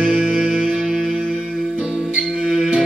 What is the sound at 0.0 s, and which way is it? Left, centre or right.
Music, centre.